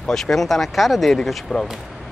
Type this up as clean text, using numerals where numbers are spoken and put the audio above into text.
Pode perguntar na cara dele que eu te provo.